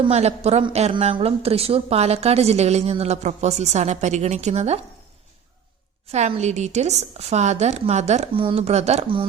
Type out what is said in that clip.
മലപ്പുറം, എറണാകുളം, തൃശൂർ, പാലക്കാട് ജില്ലകളിൽ നിന്നുള്ള പ്രപ്പോസൽസാണ് പരിഗണിക്കുന്നത്. Family details: father, mother, മൂന്ന് ബ്രദർ, മൂന്ന്.